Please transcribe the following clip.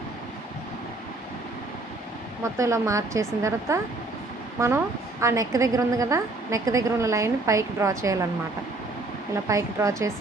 మొత్తం ఇలా మార్క్ చేసిన తర్వాత మనం ఆ నెక్ దగ్గర ఉంది కదా, నెక్ దగ్గర ఉన్న లైన్ పైకి డ్రా చేయాలన్నమాట. ఇలా పైకి డ్రా చేసి.